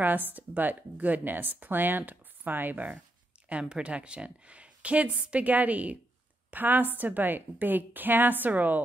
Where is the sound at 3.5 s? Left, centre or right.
Right.